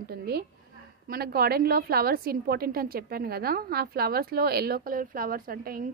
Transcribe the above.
ఉంటుంది. మన గార్డెన్లో ఫ్లవర్స్ ఇంపార్టెంట్ అని చెప్పాను కదా, ఆ ఫ్లవర్స్లో yellow colour flowers అంటే.